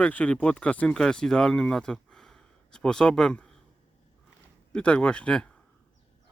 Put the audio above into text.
Czyli płotka z tynka jest idealnym na to sposobem. I tak właśnie.